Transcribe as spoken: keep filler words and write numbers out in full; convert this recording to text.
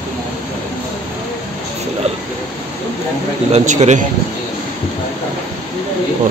फिलहाल लंच करें। और।